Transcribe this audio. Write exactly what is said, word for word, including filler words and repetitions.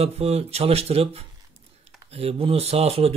Çalıştırıp bunu sağa sola.